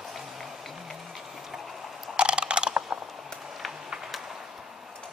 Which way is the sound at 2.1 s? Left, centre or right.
Right.